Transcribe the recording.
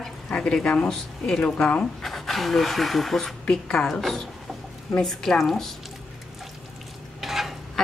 Agregamos el hogao, los ullucos picados, mezclamos.